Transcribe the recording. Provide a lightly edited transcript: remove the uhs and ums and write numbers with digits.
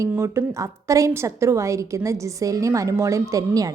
ഇങ്ങോട്ടും അത്രയും ശത്രുവായിരിക്കുന്ന ജിസേലിനെയും അനുമോളെയും തന്നെയാണ്.